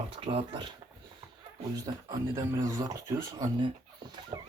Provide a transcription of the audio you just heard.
Artık rahatlar. O yüzden anneden biraz uzak tutuyoruz. Anne.